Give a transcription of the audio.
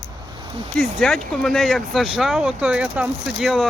Якийсь дядько мене як зажав, ото я там сиділа.